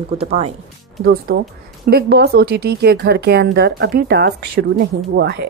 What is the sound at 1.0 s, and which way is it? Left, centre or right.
A woman's voice, right.